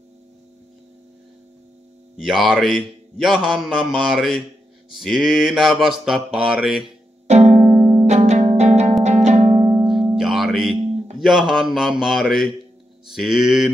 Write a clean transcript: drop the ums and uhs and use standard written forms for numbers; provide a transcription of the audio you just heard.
Jari ja Hanna-Mari, siinä vasta pari. Jari ja Hanna-Mari, siinä.